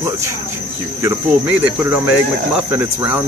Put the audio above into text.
Look, you could have fooled me. They put it on my Egg McMuffin. It's round.